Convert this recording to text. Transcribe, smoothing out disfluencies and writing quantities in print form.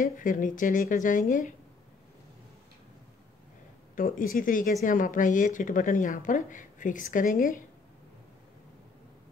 फिर नीचे लेकर जाएंगे। तो इसी तरीके से हम अपना ये चिट बटन यहाँ पर फिक्स करेंगे।